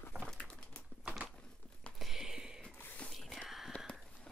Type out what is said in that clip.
Mira.